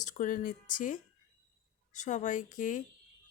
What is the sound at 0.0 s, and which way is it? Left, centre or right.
Speech, left.